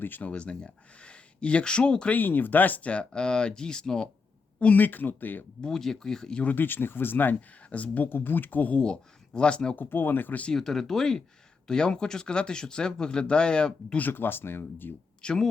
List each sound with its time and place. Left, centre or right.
0.2 s speech: left
2.1 s speech: left
2.9 s speech: centre
4.6 s speech: left
5.6 s speech: centre
6.4 s speech: left
7.7 s speech: left
8.8 s speech: centre
9.7 s speech: left
10.5 s speech: centre
14.0 s speech: left
15.2 s speech: centre